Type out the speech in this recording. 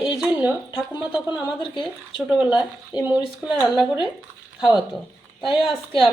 এই জন্য ঠাকুমা তখন আমাদেরকে ছোটোবেলায় এই মরিচ খোলা রান্না করে খাওয়াতো। তাই আজকে।